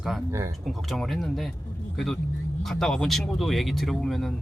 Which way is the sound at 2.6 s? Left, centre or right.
Centre.